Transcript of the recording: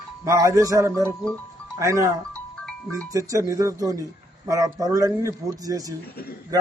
మా ఆదేశాల మేరకు ఆయన తెచ్చే నిధులతోని మరి ఆ పనులన్నీ పూర్తి చేసి.